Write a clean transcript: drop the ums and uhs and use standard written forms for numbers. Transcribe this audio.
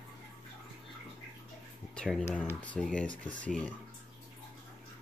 Turn it on so you guys can see it.